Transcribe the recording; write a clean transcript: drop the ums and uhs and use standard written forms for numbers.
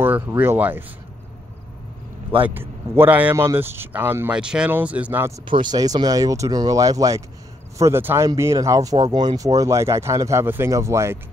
Real life. Like, what I am on my channels is not per se something I'm able to do in real life. Like, for the time being and however far going forward, like, I kind of have a thing of like,